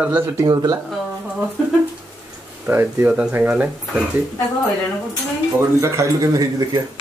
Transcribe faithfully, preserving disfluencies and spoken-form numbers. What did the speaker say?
Shooting ହଉଥିଲା। ତ ଏଠି ବର୍ତ୍ତମାନ ସାଙ୍ଗମାନେ ଚାଲିଛି। ତାକୁ ହଇରାଣ କରୁଛୁ କାହିଁକି? ପକୋଡ଼ି ଦିଟା ଖାଇଲୁ, କେମିତି ହେଇଛି ଦେଖିବା।